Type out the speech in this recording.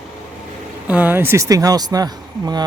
Existing house na mga.